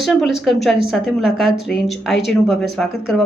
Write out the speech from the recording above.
Police કર્મચારી સાથે મુલાકાત, રેન્જ આઈજીનું ભવ્ય સ્વાગત કરવામાં.